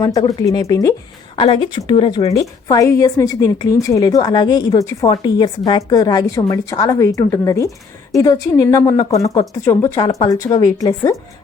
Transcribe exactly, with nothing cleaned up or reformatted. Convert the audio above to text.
అంతా కూడా క్లీన్ అయిపోయింది. అలాగే చుట్టూరా చూడండి, ఫైవ్ ఇయర్స్ నుంచి దీన్ని క్లీన్ చేయలేదు. అలాగే ఇది వచ్చి forty years back రాగి చెంబు అండి, చాలా వెయిట్ ఉంటుంది అది. ఇది వచ్చి నిన్న మొన్న కొన్న కొత్త చెంబు, చాలా పల్చగా వెయిట్లెస్.